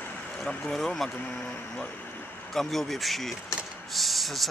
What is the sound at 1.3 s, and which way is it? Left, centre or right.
Speech, left.